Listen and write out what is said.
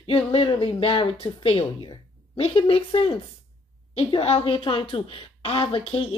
You're literally married to failure. Make it make sense. And you're out here trying to advocate.